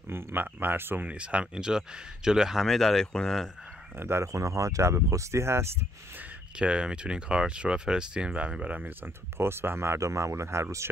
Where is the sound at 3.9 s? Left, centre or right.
Right.